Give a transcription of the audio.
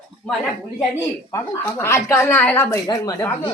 મને ભૂલી જાય નહીં. પાગલ, પાગલ. આજકાલના આયેલા બૈરાન મને ભૂલી.